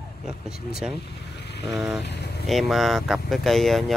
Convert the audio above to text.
Rất là xinh xắn. Em cặp cái cây nhôm.